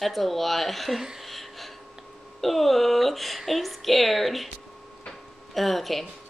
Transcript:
That's a lot. Oh, I'm scared. Okay.